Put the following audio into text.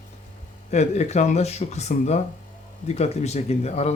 Evet, ekranda şu kısımda dikkatli bir şekilde.